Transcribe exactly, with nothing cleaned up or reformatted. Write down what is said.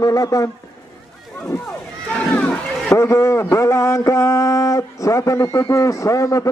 Delapan. P G bola angkat, siapa yang dituju? Semua.